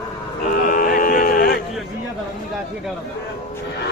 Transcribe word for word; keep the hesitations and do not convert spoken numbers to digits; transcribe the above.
দিয়ে দাও, আমি।